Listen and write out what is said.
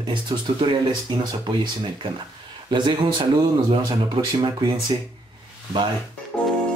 estos tutoriales y nos apoyes en el canal. Les dejo un saludo, nos vemos en la próxima, cuídense, bye.